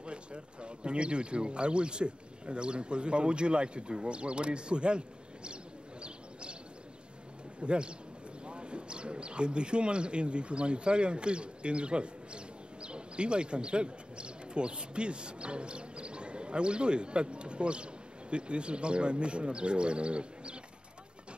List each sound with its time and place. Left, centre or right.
0.0 s speech: right
7.6 s speech: right